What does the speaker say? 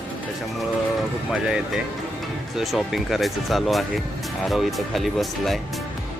त्याच्यामुळं खूप मजा येते. शॉपिंग करायचं चालू आहे. आरव इथं खाली बसलाय.